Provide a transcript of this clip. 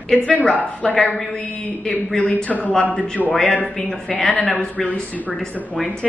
It's been rough. Like it really took a lot of the joy out of being a fan, and I was really super disappointed.